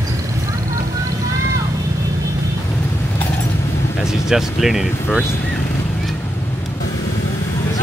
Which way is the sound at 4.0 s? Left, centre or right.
Centre.